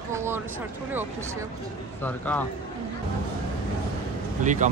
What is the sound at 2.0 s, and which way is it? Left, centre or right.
Speech, centre.